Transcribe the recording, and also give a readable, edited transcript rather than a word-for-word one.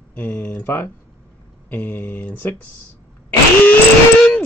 And 5. And 6. And